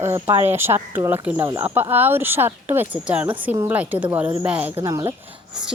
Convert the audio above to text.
പഴയ ഷർട്ടുകളൊക്കെ ഉണ്ടാവുമല്ലോ. അപ്പോൾ ആ ഒരു ഷർട്ട് വെച്ചിട്ടാണ് സിമ്പിളായിട്ട് ഇതുപോലെ ഒരു ബാഗ് നമ്മൾ.